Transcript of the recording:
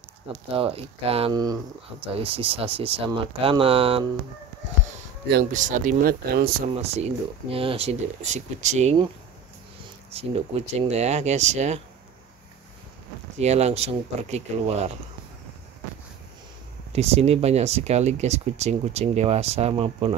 atau ikan atau sisa-sisa makanan yang bisa dimakan sama si induknya, si kucing, si induk kucing ya guys ya, dia langsung pergi keluar. Di sini banyak sekali guys kucing-kucing dewasa maupun.